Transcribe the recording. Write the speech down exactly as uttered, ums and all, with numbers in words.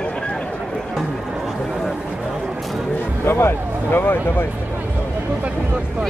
Давай, давай, давай.